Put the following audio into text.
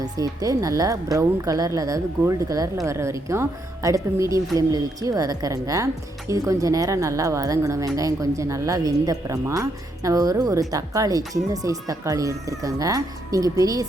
சேர்த்து நல்லா ப்ரௌன் கலரில், அதாவது கோல்டு கலரில் வர்ற வரைக்கும் அடுப்பு மீடியம் ஃப்ளேமில் வச்சு வதக்குறேங்க. இது கொஞ்சம் நேரம் நல்லா வதங்கணும். வெங்காயம் கொஞ்சம் நல்லா வெந்த அப்புறமா நம்ம ஒரு தக்காளி, சின்ன சைஸ் தக்காளி எடுத்துருக்கேங்க. நீங்கள் பெரிய